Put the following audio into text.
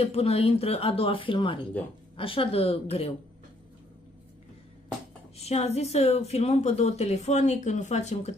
Până intră a doua filmare. Da. Așa de greu. Și am zis să filmăm pe două telefoane, când facem câte